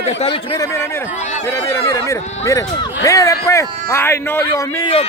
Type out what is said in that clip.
Que está bicho, mire, mire, mire, mire, mire, mire, mire, mire, mire pues. Ay, no, Dios mío.